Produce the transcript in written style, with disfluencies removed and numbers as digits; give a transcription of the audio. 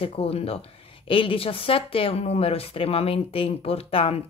II. E il 17 è un numero estremamente importante.